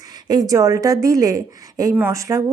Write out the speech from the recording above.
এই জলটা দিলে এই মশলাগুলো।